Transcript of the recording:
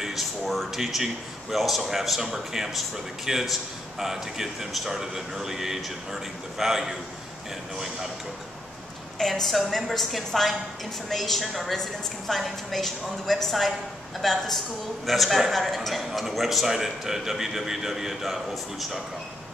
For teaching. We also have summer camps for the kids to get them started at an early age and learning the value and knowing how to cook. And so members can find information, or residents can find information on the website about the school. and about That's correct. How to attend. On the website at www.wholefoods.com.